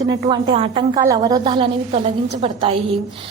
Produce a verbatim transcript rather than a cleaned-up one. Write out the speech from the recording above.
ఆటంకాలు, అవరోధాలు అనేవి తొలగించబడతాయి.